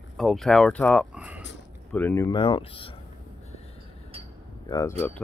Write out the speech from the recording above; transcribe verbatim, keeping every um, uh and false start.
Whole tower top. Put in new mounts. Guys up top.